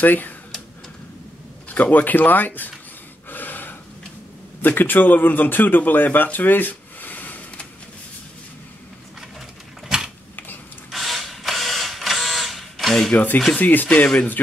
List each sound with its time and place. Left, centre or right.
0.0 s speech: left
1.7 s speech: left
3.3 s gasp: left
4.6 s speech: left
9.8 s a sound: centre
10.9 s printer: centre
13.1 s speech: left
13.8 s speech: centre